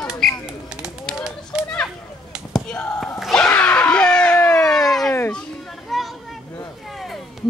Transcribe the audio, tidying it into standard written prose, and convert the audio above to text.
Yay!